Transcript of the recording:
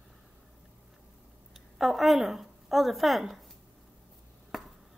Oh, I know. I'll defend.